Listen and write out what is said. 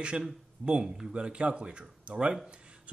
Boom, you've got a calculator. All right.